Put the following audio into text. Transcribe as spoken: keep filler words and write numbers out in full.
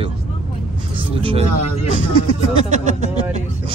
Случайно. Что такое говоришь?